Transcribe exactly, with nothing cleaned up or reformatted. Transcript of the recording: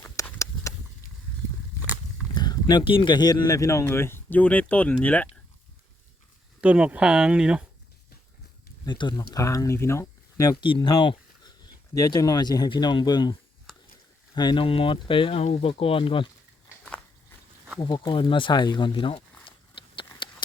แนวกินก็เห็นเลยพี่น้องเอ้ยอยู่ในต้นนี่แหละ ต้นมะพร้างนี่เนาะ ในต้นมะพร้างนี่พี่น้องแนวกินเฮา เดี๋ยวจังหน่อยสิให้พี่น้องเบิ่ง ให้น้องมอสไปเอาอุปกรณ์ก่อน อุปกรณ์มาใส่ก่อนพี่น้อง